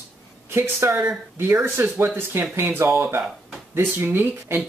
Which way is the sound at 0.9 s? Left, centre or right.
Centre.